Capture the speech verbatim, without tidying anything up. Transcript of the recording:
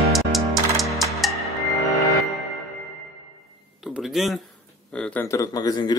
Добрый день, это интернет-магазин.